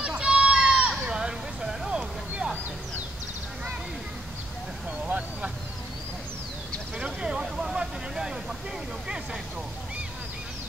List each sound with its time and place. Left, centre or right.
0.0 s run: centre
1.0 s vehicle: centre
5.0 s vehicle: right
7.0 s vehicle: centre